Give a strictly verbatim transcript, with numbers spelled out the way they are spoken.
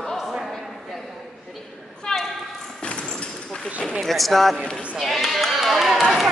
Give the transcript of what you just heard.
Well, 'cause she came right back It's not on the other side.